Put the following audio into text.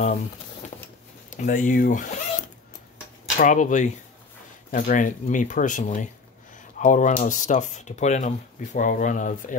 That you probably, now granted, me personally, I would run out of stuff to put in them before I would run out of